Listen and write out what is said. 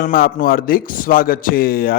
આપનું હાર્દિક સ્વાગત છે.